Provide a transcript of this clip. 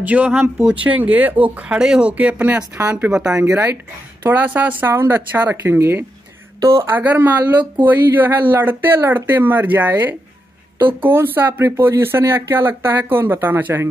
जो हम पूछेंगे वो खड़े होके अपने स्थान पे बताएंगे, राइट। थोड़ा सा साउंड अच्छा रखेंगे। तो अगर मान लो कोई जो है लड़ते लड़ते मर जाए तो कौन सा प्रीपोजिशन या क्या लगता है, कौन बताना चाहेंगे?